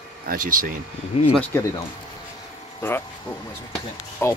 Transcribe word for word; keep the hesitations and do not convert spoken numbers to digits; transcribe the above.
as you're seeing. Mm-hmm. So let's get it on. Right. Oh, where's my clip? Oh.